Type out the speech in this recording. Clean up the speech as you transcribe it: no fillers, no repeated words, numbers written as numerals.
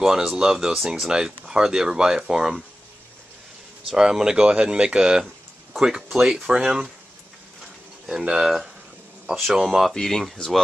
Iguanas love those things, and I hardly ever buy it for them. So I'm going to go ahead and make a quick plate for him, and I'll show him off eating as well.